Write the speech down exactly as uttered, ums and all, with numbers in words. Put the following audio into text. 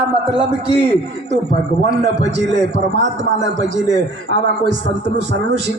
મતલબ કી તું ભગવાનને ભજી લે, પરમાત્માને ભજી લે, આવા કોઈ સંતનું શરણું.